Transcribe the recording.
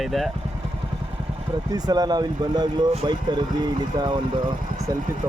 ಇದೆ. ಪ್ರತಿ ಸಲ ನಾವು ಇಲ್ಲಿ ಬಂದಾಗಲೂ ಬೈಕ್ ತರದಿ ಇಲ್ಲಿಂದ ಒಂದು ಸೆಲ್ಫಿ.